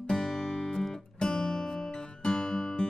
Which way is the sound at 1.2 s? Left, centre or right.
Left.